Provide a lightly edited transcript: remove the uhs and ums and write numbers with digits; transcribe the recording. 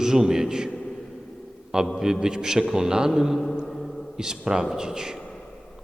Zrozumieć, aby być przekonanym i sprawdzić.